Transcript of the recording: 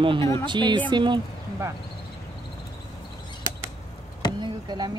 Muchísimo. Va.